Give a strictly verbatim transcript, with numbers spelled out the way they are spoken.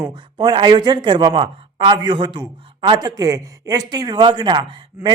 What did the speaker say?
પણ આયોજન કરવામાં આવ્યું હતું. આ તકે એસટી વિભાગના.